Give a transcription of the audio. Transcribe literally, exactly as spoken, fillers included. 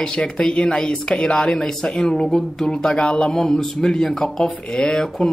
Sheegtay in ay iska ilaalinayso in lagu dul dagaalamo nus milyanka qof ee ku.